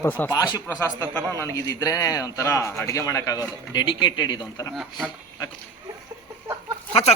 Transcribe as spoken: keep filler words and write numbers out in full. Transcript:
Posh ಪ್ರಶಸ್ತ ಥರ ನನಗೆ ಇದಿದ್ರೆ ಒಂಥರ ಅಡುಗೆ ಮಾಡೋಕ್ಕಾಗೋದು. ಡೆಡಿಕೇಟೆಡ್ ಇದು ಒಂಥರ. ಸಾಕು. ಸಾಕು.